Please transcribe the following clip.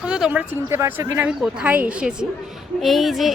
তো তোমরা চিনতে পারছো কিনা আমি কোথায় এসেছি। এই যে।